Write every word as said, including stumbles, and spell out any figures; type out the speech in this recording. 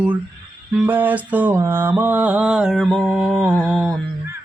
ব্যস্ত আমার মন।